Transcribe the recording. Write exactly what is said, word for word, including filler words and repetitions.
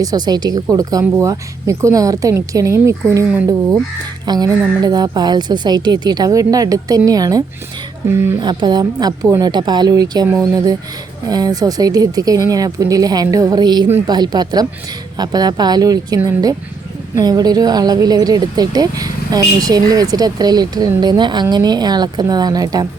സൊസൈറ്റിക്ക് കൊടുക്കാൻ പോവുക. മിക്കു നേരത്തെ എണീക്കുകയാണെങ്കിൽ മിക്കുവിനെയും കൊണ്ട് പോവും. അങ്ങനെ നമ്മളിതാ പാൽ സൊസൈറ്റി എത്തിയിട്ട് ആ വീടിന്റെ അടുത്ത് തന്നെയാണ്. അപ്പോൾ അതാ അപ്പുവാണ് കേട്ടോ പാലൊഴിക്കാൻ പോകുന്നത്. സൊസൈറ്റി എത്തിക്കഴിഞ്ഞാൽ ഞാൻ അപ്പുവിന്റെ കയ്യിൽ ഹാൻഡ് ഓവർ ചെയ്യും പാൽപാത്രം. അപ്പോൾ അതാ പാലൊഴിക്കുന്നുണ്ട്. ഇവിടെ ഒരു അളവിൽ അവരെടുത്തിട്ട് മെഷീനിൽ വെച്ചിട്ട് എത്ര ലിറ്റർ ഉണ്ടെന്ന് അങ്ങനെ അളക്കുന്നതാണ് കേട്ടോ.